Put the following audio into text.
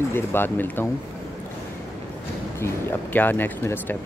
देर बाद मिलता हूँ कि अब क्या नेक्स्ट मेरा स्टेप।